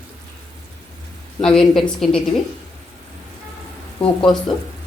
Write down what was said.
ನಾವೇನು ಬೆನ್ಸ್ಕೊಂಡಿದ್ವಿ ಹೂಕೋಸು.